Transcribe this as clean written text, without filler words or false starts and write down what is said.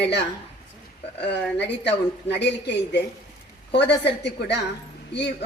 ಮೇಳ ನಡೀತಾ ಉಂಟು, ನಡೆಯಲಿಕ್ಕೆ ಇದೆ. ಹೋದ ಸರ್ತಿ ಕೂಡ ಈ.